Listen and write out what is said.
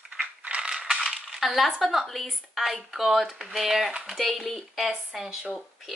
And last but not least, I got their Daily Essential Peel.